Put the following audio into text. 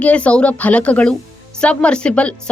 ಸೌರ ಫಲಕಗಳು, ಸಬ್ಮರ್ಸಿಬಲ್.